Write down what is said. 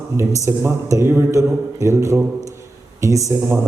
ನಿಮ್ಮ ಸಿನಿಮಾ. ದಯವಿಟ್ಟು ಎಲ್ಲರೂ ಈ ಸಿನಿಮಾನ.